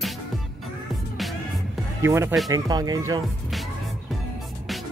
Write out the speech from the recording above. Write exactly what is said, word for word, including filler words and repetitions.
You wanna play ping pong, Angel?